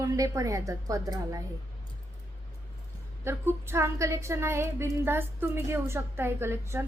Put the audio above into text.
गोंडे पण येतात पदराला हे. तर खूप छान कलेक्शन आहे, बिंदास तुम्ही घेऊ शकता हे कलेक्शन.